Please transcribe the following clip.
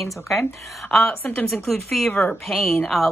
Okay. Symptoms include fever, pain,